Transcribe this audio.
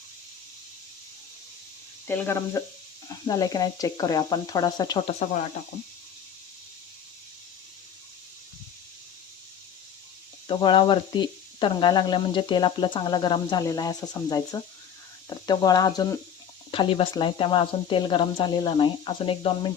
तेल गरम झालं की नाही चेक करूया आपण. थोडासा छोटासा गोळा टाकून तो गोळा वरती तरंगायला लागला म्हणजे तेल आपलं चांगलं गरम झालेलं आहे असं समजायचं. तर तो गोळा अजून खाली बसला आहे, त्यामुळे अजून तेल गरम झालेलं नाही. अजून 1-2 मिनिट.